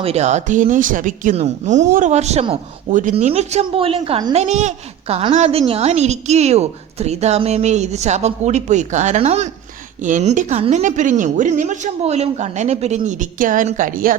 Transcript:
രാധേനെ ശപിക്കുന്നു. 100 വർഷമോ? ഒരു നിമിഷം പോലും കണ്ണനെ കാണാതെ ഞാൻ ഇരിക്കുകയോ? ശ്രീദാമേമേ, ഇത് ശാപം കൂടിപ്പോയി. കാരണം എന്റെ കണ്ണനെ പിരിഞ്ഞ് ഒരു നിമിഷം പോലും കണ്ണനെ പിരിഞ്ഞിരിക്കാൻ കഴിയാത്ത.